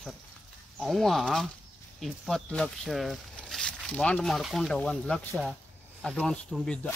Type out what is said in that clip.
ಅವ 20 ಲಕ್ಷ ಬಾಂಡ್ ಮಾಡ್ಕೊಂಡು 1 ಲಕ್ಷ ಅಡ್ವಾನ್ಸ್ ತುಂಬಿದ್ದ.